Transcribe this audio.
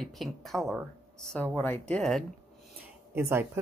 Pink color. So what I did is I put